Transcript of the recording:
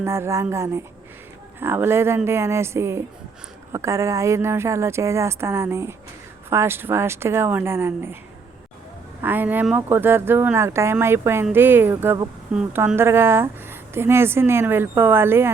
రాగానే. అవ్వలేదండి అనేసి ఒక 5 నిమిషాల్లో చేసేస్తానని ఫాస్ట్ ఫాస్ట్గా వండానండి. ఆయనేమో కుదరదు, నాకు టైం అయిపోయింది, తొందరగా తినేసి నేను వెళ్ళిపోవాలి.